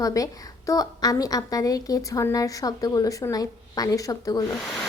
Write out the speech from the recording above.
হবে। তো আমি আপনাদেরকে ঝর্ণার শব্দগুলো শোনাই, পানির শব্দগুলো।